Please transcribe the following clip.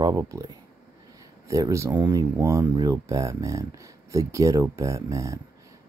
Probably. There is only one real Batman, the Ghetto Batman.